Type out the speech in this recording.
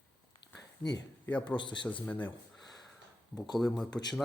Ні, я просто ся змінив. Бо коли ми починали.